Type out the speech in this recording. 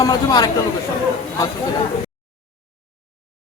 আমরা যাবো আরেকটা লোকেশন।